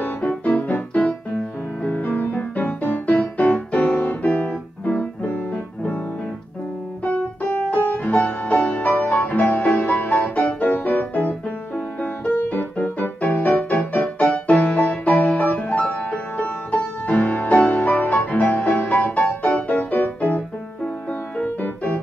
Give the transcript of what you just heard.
(no speech)